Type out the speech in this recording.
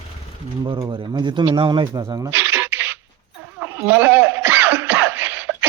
बरोबर आहे. म्हणजे तुम्ही नाव नाहीच ना सांगणार? मला.